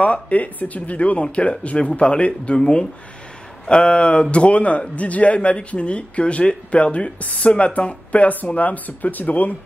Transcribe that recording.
Et c'est une vidéo dans laquelle je vais vous parler de mon drone DJI Mavic Mini que j'ai perdu ce matin. Paix à son âme, ce petit drone.